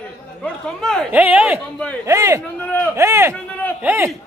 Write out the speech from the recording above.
190. ఏయ్, ఏయ్. 90. ఏయ్. 200. ఏయ్. 200. ఏయ్.